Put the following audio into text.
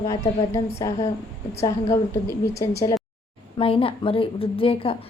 వాతావరణం ఉత్సాహంగా ఉంటుంది. మీ చంచలమైన మరియు ఉద్వేగ.